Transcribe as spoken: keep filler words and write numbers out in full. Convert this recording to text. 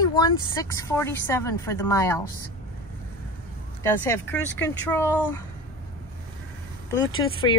One six forty-seven for the miles. Does have cruise control, Bluetooth for your